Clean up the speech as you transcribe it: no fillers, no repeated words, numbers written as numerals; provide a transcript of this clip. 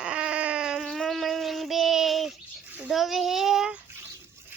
આ મમ્મી બે ધોવે હે.